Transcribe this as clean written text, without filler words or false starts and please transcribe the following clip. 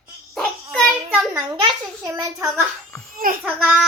댓글 좀 남겨주시면 제가.